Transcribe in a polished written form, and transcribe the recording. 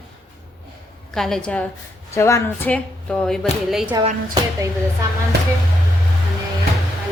કાલે જવાનું છે તો એ બધી લઈ જવાનું છે, તો એ બધો સામાન છે. અને.